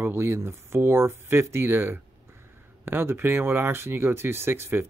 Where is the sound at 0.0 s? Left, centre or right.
Right.